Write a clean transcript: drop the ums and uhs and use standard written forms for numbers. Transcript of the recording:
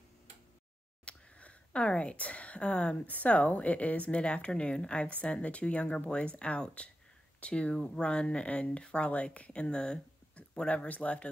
All right, so it is mid-afternoon. I've sent the two younger boys out to run and frolic in the whatever's left of